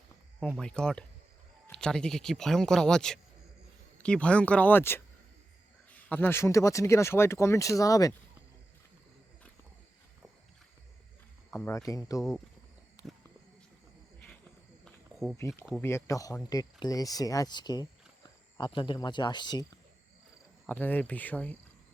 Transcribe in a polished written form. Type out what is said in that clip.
ও মাই god, চারিদিকে কি ভয়ঙ্কর আওয়াজ, কি ভয়ঙ্কর আওয়াজ! আপনারা শুনতে পাচ্ছেন কিনা সবাই একটু কমেন্টসে জানাবেন। আমরা কিন্তু খুবই খুবই একটা হন্টেড প্লেসে আজকে আপনাদের মাঝে আসছি। আপনাদের বিষয়।